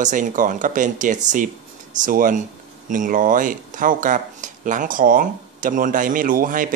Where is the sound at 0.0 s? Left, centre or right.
Right.